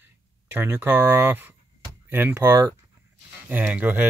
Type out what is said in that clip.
Turn your car off, in park, and go ahead.